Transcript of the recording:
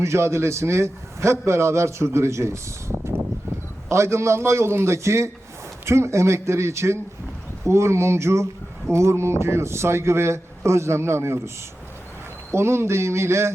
Mücadelesini hep beraber sürdüreceğiz. Aydınlanma yolundaki tüm emekleri için Uğur Mumcu'yu saygı ve özlemle anıyoruz. Onun deyimiyle.